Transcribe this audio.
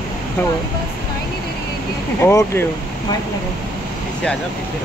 सुनाई नहीं दे रही है। ओके। माइक लगाओ। पीछे आ जाओ, पीछे।